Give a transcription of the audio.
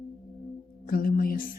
Коли моє.